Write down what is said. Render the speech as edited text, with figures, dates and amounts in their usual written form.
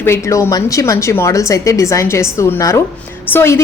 వెయిట్లో మంచి మంచి మోడల్స్ అయితే డిజైన్ చేస్తూ ఉన్నారు. సో ఇది.